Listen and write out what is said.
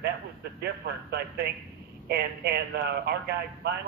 That was the difference, I think. And our guys finally.